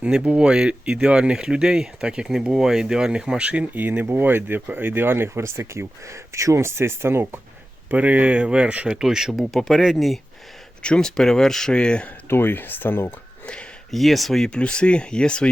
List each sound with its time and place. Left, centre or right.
0.0 s speech: centre; by 7.3 s right
7.9 s speech: centre
10.8 s speech: centre
12.3 s speech: left
13.4 s a sound: centre
13.9 s speech: centre